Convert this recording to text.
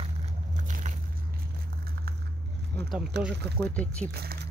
Вон там тоже какой-то тип.